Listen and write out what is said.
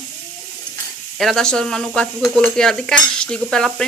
Ela tá chorando lá no quarto porque eu coloquei ela de castigo pra ela aprender.